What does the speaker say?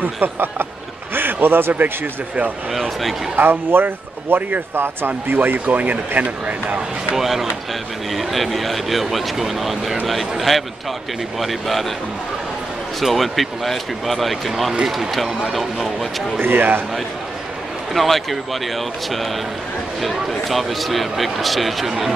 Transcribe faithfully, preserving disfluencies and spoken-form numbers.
Well, those are big shoes to fill. Well, thank you. Um, what are what are your thoughts on B Y U going independent right now? Boy, I don't have any, any idea what's going on there, and I haven't talked to anybody about it. And so when people ask me about it, I can honestly tell them I don't know what's going on. Yeah. And I, you know, like everybody else, uh, it, it's obviously a big decision, and